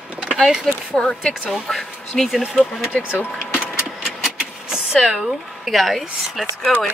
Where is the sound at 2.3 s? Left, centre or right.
Centre.